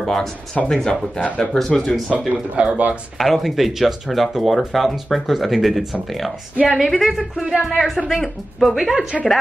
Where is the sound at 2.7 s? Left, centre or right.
Right.